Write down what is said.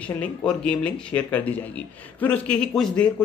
Link और game link share कर दी जाएगी। फिर उसके ही कुछ देर, कुछ